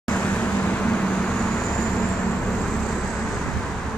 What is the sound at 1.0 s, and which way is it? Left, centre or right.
Vehicle, centre.